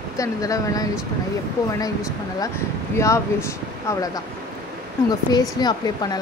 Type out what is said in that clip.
எத்தனை தடவை வேணால் யூஸ் பண்ணலாம், எப்போ வேணால் யூஸ் பண்ணலாம். யா விஷ், அவ்வளோதான். உங்கள் ஃபேஸ்லேயும் அப்ளை பண்ணலாம்.